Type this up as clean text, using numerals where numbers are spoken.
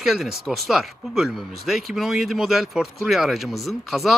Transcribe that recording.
Geldiniz dostlar. Bu bölümümüzde 2017 model Ford Courier aracımızın kaza